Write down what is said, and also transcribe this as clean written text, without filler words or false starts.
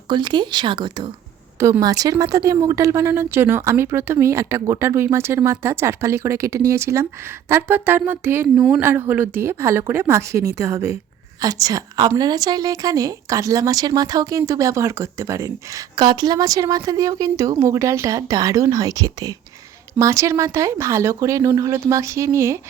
সকলকে স্বাগত। তো মাছের মাথা দিয়ে মুগ ডাল বানানোর জন্য আমি প্রথমেই একটা গোটা রুই মাছের মাথা চার ফালি করে কেটে নিয়েছিলাম। তারপর তার মধ্যে নুন আর হলুদ দিয়ে ভালো করে মাখিয়ে নিতে হবে। আচ্ছা, আপনারা চাইলে এখানে কাতলা মাছের মাথাও কিন্তু ব্যবহার করতে পারেন। কাতলা মাছের মাথা দিয়েও কিন্তু মুগ ডালটা দারুণ হয় খেতে। মাছের মাথায় ভালো করে নুন হলুদ মাখিয়ে নিয়ে।